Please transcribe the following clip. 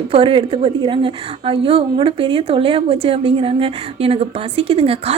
போர்வை எடுத்து போத்திக்கிறாங்க. ஐயோ உங்களோட பெரிய தொல்லையாக போச்சு அப்படிங்கிறாங்க. எனக்கு பசிக்குதுங்க.